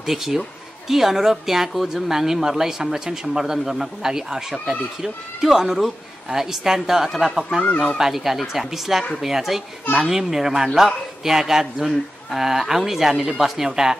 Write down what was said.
देखियो। ती अनुरूप त्यहाँको जुन माङ्हिमहरूलाई संरक्षण सम्वर्धन गर्नको लागि आवश्यकता देखियो, त्यो अनुरूप स्थानीय अथवा पक्ताङलुङ गाउँपालिकाले चाहिँ 20 लाख रुपियाँ चाहिँ माङ्हिम निर्माण र त्यहाँका जुन आउने जानेले बस्ने एउटा।